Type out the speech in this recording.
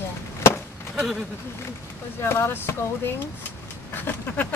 Was there a lot of scoldings?